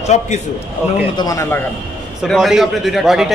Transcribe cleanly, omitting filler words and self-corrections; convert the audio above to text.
সবকিছু উন্নত মানের লাগানো। সো বডিটা।